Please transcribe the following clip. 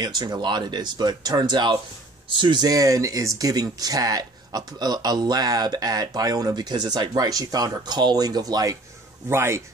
Answering a lot of this, but turns out Suzanne is giving Kat a lab at Bionum because it's like, right, she found her calling of like, right,